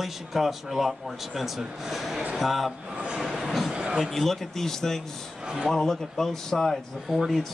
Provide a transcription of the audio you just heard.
Completion costs are a lot more expensive. When you look at these things, you want to look at both sides, the 40 and